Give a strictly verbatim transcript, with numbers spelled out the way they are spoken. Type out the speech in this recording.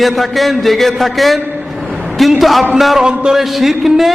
থাকেন, জেগে থাকেন, কিন্তু আপনার অন্তরে শিরক নেই।